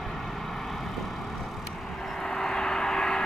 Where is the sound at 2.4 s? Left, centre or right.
Left.